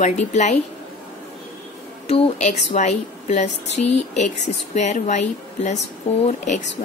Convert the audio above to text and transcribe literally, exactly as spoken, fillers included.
Multiply two x y plus three x square y plus four x y.